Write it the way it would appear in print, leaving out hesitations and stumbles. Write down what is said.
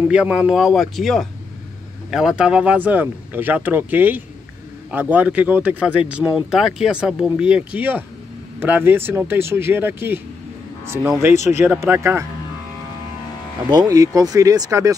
Bombinha manual aqui, ó, ela tava vazando. Eu já troquei. Agora o que que eu vou ter que fazer? Desmontar aqui essa bombinha aqui, ó, pra ver se não tem sujeira aqui. Se não vem sujeira pra cá. Tá bom? E conferir esse cabeçote.